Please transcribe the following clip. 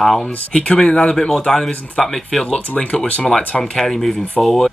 He'd come in and add a bit more dynamism to that midfield, look to link up with someone like Tom Cairney moving forward.